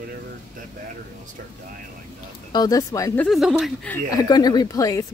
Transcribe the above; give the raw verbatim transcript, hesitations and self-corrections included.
Whatever, that battery will start dying like nothing. Oh, this one. This is the one yeah. I'm going to replace.